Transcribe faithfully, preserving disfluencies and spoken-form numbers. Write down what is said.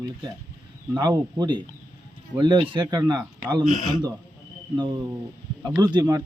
ನಾವು ಕೂಡಿ ಒಳ್ಳೆಯ ಶೇಖರಣ ಹಾಲನ್ನು ತಂದು ನಾವು ಅಭಿವೃದ್ಧಿ ಮಾಡ್ತೀವಿ.